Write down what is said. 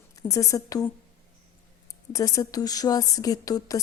जसं तू श्वास घेतो.